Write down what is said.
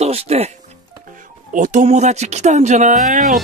として、お友達来たんじゃない？お